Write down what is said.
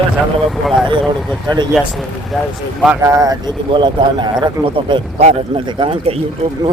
ચાંદ્રબાપુ highway road ઉપર ચડી ગયા છે, જાય છે બાકા જેથી બોલાતા અને હરખનો તો કંઈ પાર જ નથી, કારણ કે યુટ્યુબનું.